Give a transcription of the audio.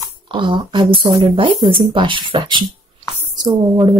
I will solve it by using partial fraction. So what will